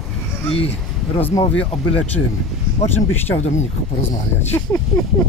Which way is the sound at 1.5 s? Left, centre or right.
Centre.